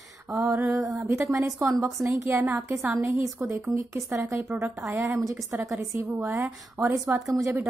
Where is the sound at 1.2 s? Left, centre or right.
Right.